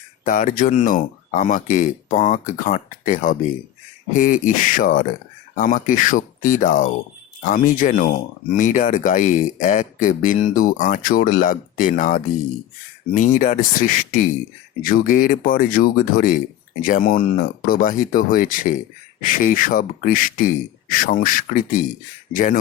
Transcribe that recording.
তার জন্য আমাকে পাঁক ঘাঁটতে হবে। হে ঈশ্বর, আমাকে শক্তি দাও, আমি যেন মীরার গায়ে এক বিন্দু আঁচড় লাগতে না দিই। মীরার সৃষ্টি যুগের পর যুগ ধরে যেমন প্রবাহিত হয়েছে, সেই সব কৃষ্টি সংস্কৃতি যেন।